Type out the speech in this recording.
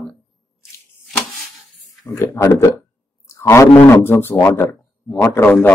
Okay, அடுத்து hormone absorbs water. வாட்டரை வந்து